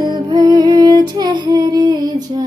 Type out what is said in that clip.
भर ठहरे।